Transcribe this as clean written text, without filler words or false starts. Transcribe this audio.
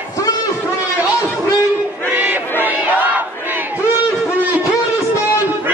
Free, free Afrin! Free, free Afrin! Free, free Kurdistan!